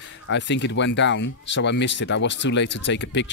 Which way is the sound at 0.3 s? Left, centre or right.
Left.